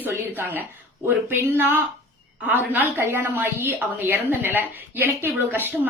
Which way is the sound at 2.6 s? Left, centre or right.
Right.